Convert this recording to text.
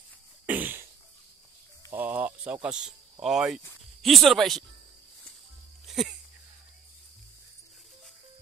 हा हा, सावकाश. हाय, ही सर पाहिजे.